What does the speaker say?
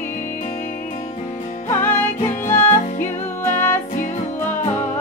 I can love you as you are.